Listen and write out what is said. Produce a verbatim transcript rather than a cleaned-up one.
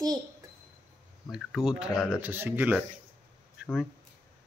Teeth. My tooth, that's a singular. Show me.